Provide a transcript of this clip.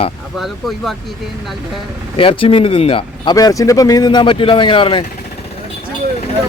അപ്പൊ അതൊക്കെ ഒഴിവാക്കിയിട്ട് നല്ല ഇറച്ചി മീൻ തിന്നുക. അപ്പൊ ഇറച്ചിന്റെ ഒപ്പം മീൻ തിന്നാൻ പറ്റൂല എങ്ങനെ പറഞ്ഞേ?